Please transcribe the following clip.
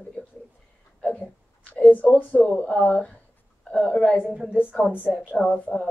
Video, please. Okay, is also arising from this concept of